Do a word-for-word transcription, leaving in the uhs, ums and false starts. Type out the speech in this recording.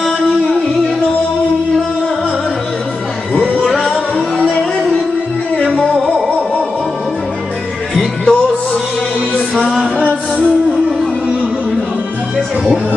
にどんなに恨んでも愛しさす。